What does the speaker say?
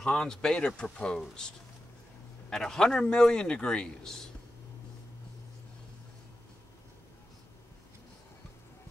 Hans Bethe proposed at 100 million degrees.